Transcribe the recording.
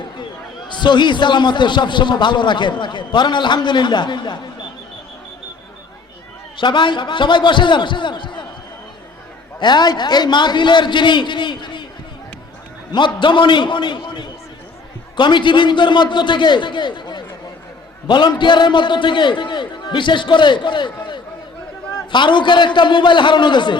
সহি সালামতে সবসময় ভালো রাখেন। পড়েন আলহামদুলিল্লাহ। সবাই সবাই বসে যান। এই মাহফিলের যিনি মধ্যমণি, কমিটিবৃন্দের মধ্য থেকে, ভলান্টিয়ারের মধ্য থেকে, বিশেষ করে ফারুকের একটা মোবাইল হারানো গেছে।